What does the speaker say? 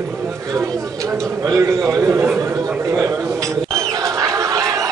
வழி விடுங்க, வழி விடுங்க.